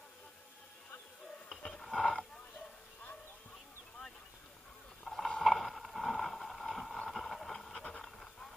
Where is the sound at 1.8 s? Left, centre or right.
Centre.